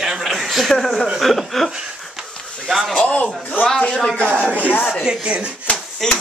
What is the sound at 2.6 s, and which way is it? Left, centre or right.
Speech, centre.